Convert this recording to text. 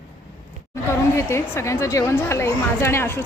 करून घेते. सगळ्यांचं जेवण झालं आहे, माझं आणि आशू.